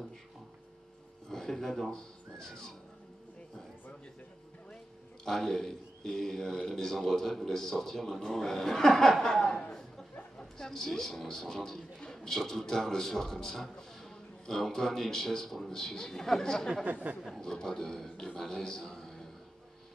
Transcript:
Je crois. On fait de la danse. Ouais, c'est ça. Ouais. Ah, et la maison de retraite vous laisse sortir maintenant. Ils sont gentils. Surtout tard le soir comme ça. On peut amener une chaise pour le monsieur, s'il vous plaît. On ne veut pas de malaise. Hein.